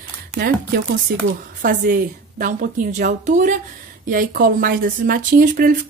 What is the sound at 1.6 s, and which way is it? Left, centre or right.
A woman's voice, right.